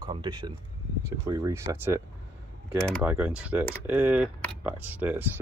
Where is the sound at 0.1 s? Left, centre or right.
Centre.